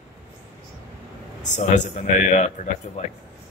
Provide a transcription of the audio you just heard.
So has it been a productive, like,